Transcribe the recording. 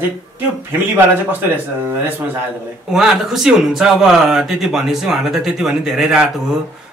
त्यो फ्यामिलीबाट चाहिँ कस्तो रेस्पोन्स आयो तपाईँलाई? उहाँहरू त खुसी हुनुहुन्छ। अब त्यति भनेपछि उहाँहरूलाई त त्यति भने धेरै राहत हो।